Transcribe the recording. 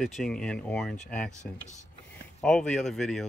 Stitching in orange accents. All the other videos.